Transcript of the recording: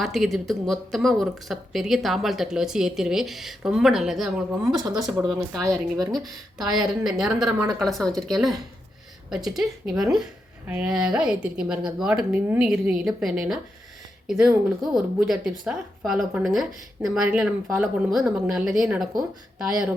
கார்த்திகை தீபத்துக்கு மொத்தமாக ஒரு பெரிய தாம்பாள் தட்டில் வச்சு ஏற்றிடுவேன். ரொம்ப நல்லது. அவங்களுக்கு ரொம்ப சந்தோஷப்படுவாங்க தாயார். இங்கே பாருங்க, தாயார் நிரந்தரமான கலசம் வச்சுருக்கேன்ல, வச்சுட்டு இங்கே பாருங்க அழகாக ஏற்றிருக்கேன் பாருங்கள். அது பாட்டுக்கு நின்று இருக்கும் இழுப்பு என்னென்னா. இது உங்களுக்கு ஒரு பூஜா டிப்ஸ் தான், ஃபாலோ பண்ணுங்கள். இந்த மாதிரிலாம் நம்ம ஃபாலோ பண்ணும்போது நமக்கு நல்லதே நடக்கும். தாயார்.